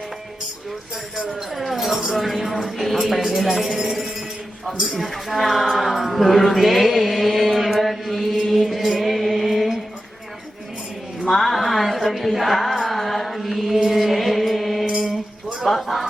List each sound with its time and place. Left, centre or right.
1.5 s a sound: centre
2.1 s a man's voice: centre
5.0 s speech: centre
11.3 s music: centre
12.9 s mantra: centre
15.6 s speech: centre